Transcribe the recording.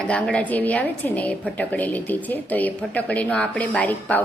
ગાંગડા જેવી આવે છે ને, એ ફટકડી લીધી છે. તો એ ફટકડીનો આપણે બારીક પાવડર.